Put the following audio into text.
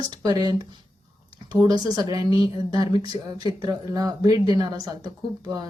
पर्यंत थोडंसं सगळ्यांनी धार्मिक क्षेत्राला भेट देणार असाल तर खूप.